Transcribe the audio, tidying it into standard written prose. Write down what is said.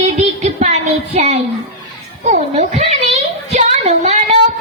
দিক পানে চাই, কোনোখানে জনমানব।